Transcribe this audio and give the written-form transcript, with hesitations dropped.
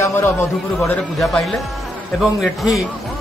ଆମର ମଧୁପୁର ଗଡ଼ରେ ପୂଜା ପାଇଲେ ଏବଂ ଏଠି।